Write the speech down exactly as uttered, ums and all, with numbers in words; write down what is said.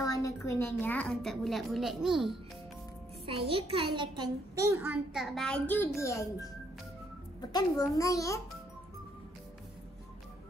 Warna kuningnya untuk bulat-bulat ni. Saya colourkan pink untuk baju dia ni. Bukan bunga ya.